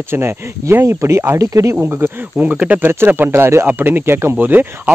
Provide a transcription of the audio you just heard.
பிரச்சனை, ஏன் இப்படி அடிக்கடி உங்ககிட்ட பிரச்சனை பண்றாரு அப்படின்னு கேட்கும்போது.